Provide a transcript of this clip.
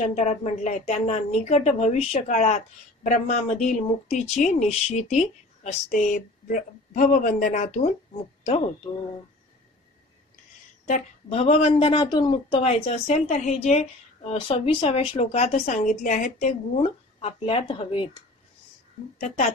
भाषांतरात म्हटलंय, त्यांना निकट भविष्य काळात ब्रह्मामधील मुक्तीची निश्चिती असते, भवबंधनातून मुक्त होतो. तर भवबंधनातून मुक्त व्हायचं असेल तर हे जे 26व्या श्लोकात सांगितले आहेत ते गुण आपल्यात हवेत. तर.